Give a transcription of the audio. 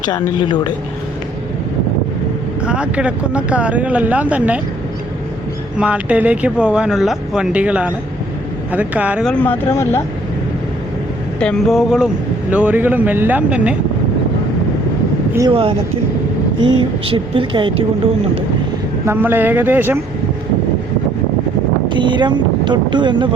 ചാനലിലൂടെ. ആ കിടക്കുന്ന കാറുകളെല്ലാം തന്നെ മാൾട്ടയിലേക്ക് പോകാനുള്ള വണ്ടികളാണ്. അത് കാറുകൾ മാത്രമല്ല, ടെമ്പോകളും ലോറികളും എല്ലാം തന്നെ ഈ വാഹനത്തിൽ, ഈ ഷിപ്പിൽ കയറ്റി കൊണ്ടുപോകുന്നുണ്ട്. നമ്മൾ ഏകദേശം തീരം തൊട്ടു എന്ന്.